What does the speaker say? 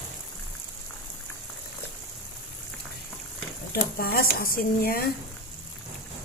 Udah pas asinnya.